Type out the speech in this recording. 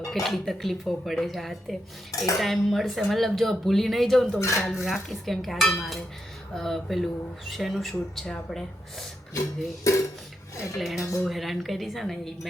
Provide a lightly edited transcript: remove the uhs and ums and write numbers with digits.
કેટલી તકલીફો પડે છે આ તે. એ ટાઈમ મળશે, મતલબ જો ભૂલી નહીં જાઉં ને તો હું ચાલુ રાખીશ, કેમ કે આજે મારે પેલું શેનું શૂટ છે આપણે, ભૂલી ગઈ. એટલે એણે બહુ હેરાન કરી છે ને એ.